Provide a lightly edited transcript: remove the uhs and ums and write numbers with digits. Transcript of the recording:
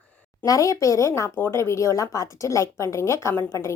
நிறைய பேர் நான் போடுற வீடியோலாம் பார்த்துட்டு லைக் பண்ணுறீங்க, கமெண்ட் பண்ணுறீங்க.